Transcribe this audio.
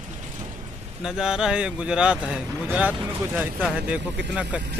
नज़ारा है। ये गुजरात है, गुजरात में कुछ ऐसा है, देखो कितना कच्चा।